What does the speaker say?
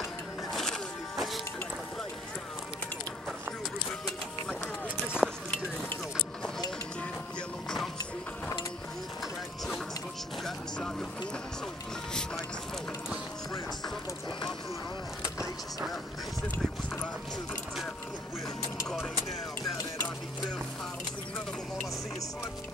It literally feels like a lifetime ago, but I still remember it like it was just yesterday, though. I walked in, yellow jumpsuit, whole group, crack jokes. Once you got inside the booth, so like smoke. But friends, some of them I put on, but they just left as if they was riding to the death. But where the fuck are they now? Now that I need them, I don't see none of them. All I see is slim.